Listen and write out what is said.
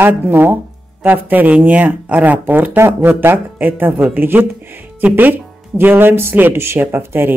Одно повторение раппорта. Вот так это выглядит. Теперь делаем следующее повторение.